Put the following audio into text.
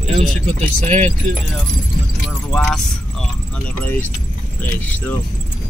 É um 57. É motor do aço, ó, olha para isto. Isto.